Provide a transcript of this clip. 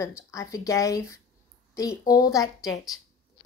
I forgave thee all that debt.